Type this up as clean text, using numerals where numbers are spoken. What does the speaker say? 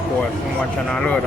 กวดรางวัลชนะเลิศ